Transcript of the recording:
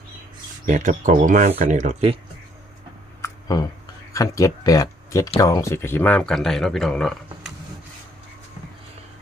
8กับ9บ่มานกันอีกดอกติ ขั้น78 79สิก็สิมานกันได้เนาะพี่น้องเนาะ